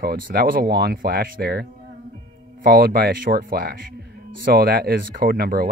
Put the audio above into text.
Code. So that was a long flash there, followed by a short flash. So that is code number